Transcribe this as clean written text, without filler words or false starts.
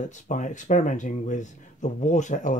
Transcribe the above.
By experimenting with the water element.